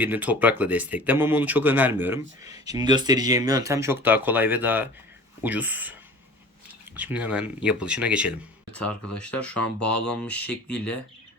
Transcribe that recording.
Birini toprakla desteklem ama onu çok önermiyorum. Şimdi göstereceğim yöntem çok daha kolay ve daha ucuz. Şimdi hemen yapılışına geçelim. Evet arkadaşlar, şu an bağlanmış şekliyle.